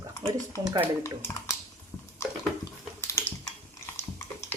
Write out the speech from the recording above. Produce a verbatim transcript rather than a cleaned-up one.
ഒരു സ്പൂൺ കടുക് ഇട്ട് കൊടുക്കാം.